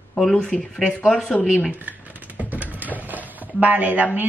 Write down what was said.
O Lucil, frescor sublime. Vale, también.